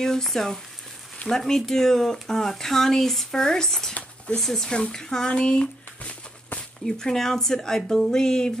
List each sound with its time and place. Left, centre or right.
0.0 s speech: centre; by 6.6 s left
6.9 s speech: centre